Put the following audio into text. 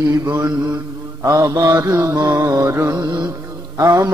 জীবন আমার মরণ।